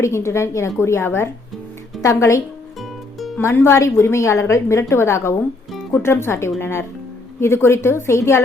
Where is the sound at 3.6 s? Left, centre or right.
Left.